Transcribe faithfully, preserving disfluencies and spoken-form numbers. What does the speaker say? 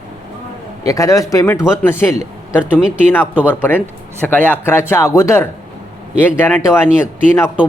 एखाद्या वेळेस पेमेंट होत नसेल तर तुम्ही तीन ऑक्टोबरपर्यंत सकाळी अकराच्या अगोदर, एक ध्यानात ठेवा आणि एक तीन ऑक्टोबर.